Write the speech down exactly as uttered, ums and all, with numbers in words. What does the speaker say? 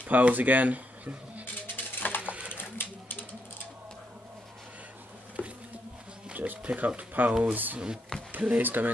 Pearls again. Just pick up the pearls and place them in.